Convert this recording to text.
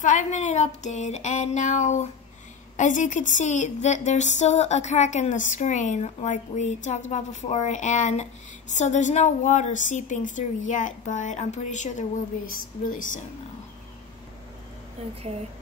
5-minute update, and now, as you can see, there's still a crack in the screen, like we talked about before, and so there's no water seeping through yet, but I'm pretty sure there will be really soon, though. Okay.